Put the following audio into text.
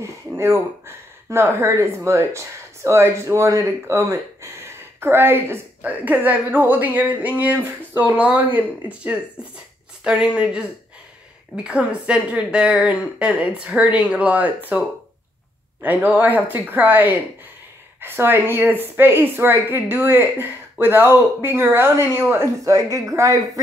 And it'll not hurt as much. So I just wanted to come and cry just because I've been holding everything in for so long, and it's just starting to just become centered there, and it's hurting a lot. So I know I have to cry, and so I need a space where I could do it without being around anyone, so I could cry free.